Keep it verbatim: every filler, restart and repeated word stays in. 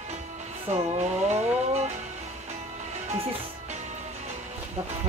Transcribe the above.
So, this is the